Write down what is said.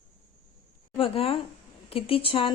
बघा किती छान.